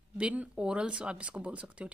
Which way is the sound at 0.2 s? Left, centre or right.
Right.